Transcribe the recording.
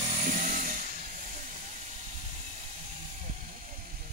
(no speech)